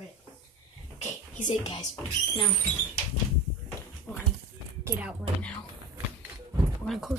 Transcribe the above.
Okay, he's it, guys. Now, we're gonna get out right now. We're gonna close.